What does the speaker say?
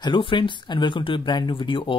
Hello friends, and welcome to a brand new video